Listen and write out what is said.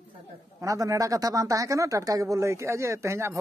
ᱚᱱᱟ ᱫᱚ ᱱᱮᱰᱟ ᱠᱟᱛᱷᱟ ᱵᱟᱝ ᱛᱟᱦᱮᱸ ᱠᱟᱱᱟ, ᱴᱟᱴᱠᱟ ᱜᱮᱵᱚ ᱞᱟᱹᱭ ᱠᱮᱜᱼᱟ ᱡᱮ ᱛᱮᱦᱮᱧᱟᱜ᱾